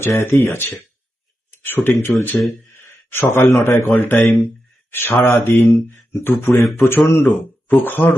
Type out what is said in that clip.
পঞ্চায়েতেই আছে। শুটিং চলছে, সকাল 9টায় কল টাইম, সারা দিন দুপুরের প্রচণ্ড প্রখর।